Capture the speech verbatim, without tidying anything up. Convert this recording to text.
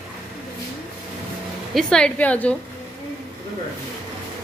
इस साइड पे आ जाओ।